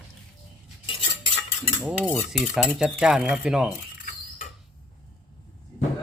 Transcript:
โอ้สีสันจัดจ้านครับพี่น้อง